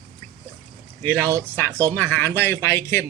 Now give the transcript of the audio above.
นี่เราสะสมอาหารไว้ไฟเข้ม